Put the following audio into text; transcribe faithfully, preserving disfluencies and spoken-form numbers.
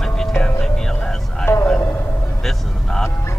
Maybe ten, maybe less. I, but this is not.